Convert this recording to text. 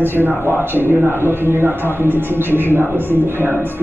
You're not watching, you're not looking, you're not talking to teachers, you're not listening to parents.